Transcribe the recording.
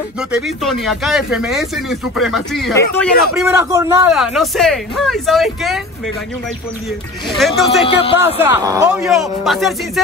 No te he visto ni acá FMS ni en Supremacía. Estoy en la primera jornada, no sé. Ay, ¿sabes qué? Me gané un iPhone 10. Entonces, ¿qué pasa? Obvio, para ser sincero.